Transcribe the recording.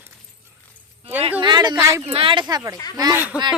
எங்க ஊர்ல மாடு சாப்பாடு. மாடு.